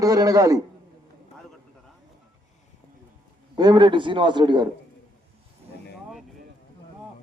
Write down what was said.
గారు ఎనగాలి. వేమిరెడ్డి శ్రీనివాసరెడ్డి గారు.